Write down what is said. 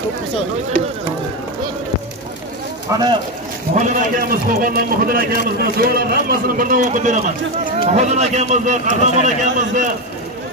Mana Muhiddin akamiz, Qo'qondan Muhiddin akamizni duolar hammasini birdan o'qib beraman. Muhiddin akamizni, Qahramon akamizni.